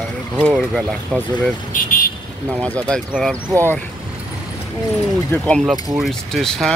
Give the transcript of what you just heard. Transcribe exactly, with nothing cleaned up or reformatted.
ভোরবেলা ফজরের নামাজ আদায় করার পর ওই যে কমলাপুর স্টেশন।